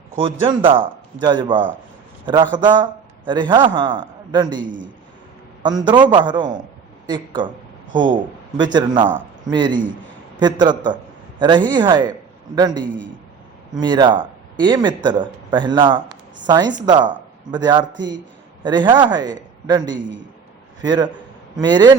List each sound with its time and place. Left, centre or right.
0.2 s a man's voice: centre
4.6 s a man's voice: right
5.6 s speech: centre
13.8 s speech: centre